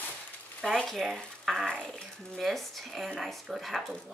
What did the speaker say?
Back here, I missed and I spilled half the